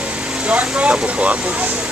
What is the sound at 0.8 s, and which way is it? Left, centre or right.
Speech, right.